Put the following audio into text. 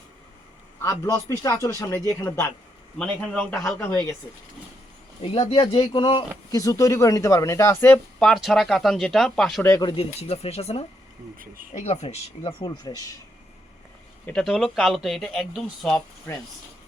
আর blouse পিসটা আঁচলের সামনে, যে এখানে দাগ, মানে এখানে রংটা হালকা হয়ে গেছে। এগুলা দিয়ে যে কোনো কিছু তৈরি করে নিতে পারবেন। এটা আছে পাড় ছাড়া কাতান, যেটা 500 টাকা করে দিয়ে দিচ্ছি। এগুলো ফ্রেশ আছে না? ফ্রেশ। এগুলা ফ্রেশ, এগুলা ফুল ফ্রেশ। এটা তো হলো কালোতে, এটা একদম সফট ফ্রেন্ডস।